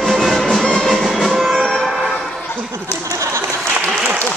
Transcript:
(no speech)